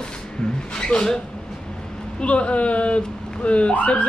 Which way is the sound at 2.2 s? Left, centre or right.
Left.